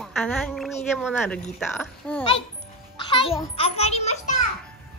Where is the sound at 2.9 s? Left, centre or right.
Centre.